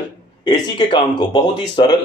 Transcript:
AC के काम को बहुत ही सरल।